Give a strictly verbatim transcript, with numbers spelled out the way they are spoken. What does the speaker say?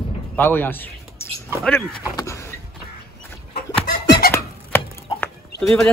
भागो यहाँ से। अरे तो भी।